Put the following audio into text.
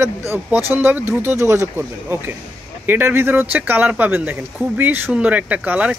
পছন্দ হবে দ্রুত যোগাযোগ করবেন। ওকে, এটার ভিতরে হচ্ছে কালার পাবেন, দেখেন খুবই সুন্দর একটা কালার।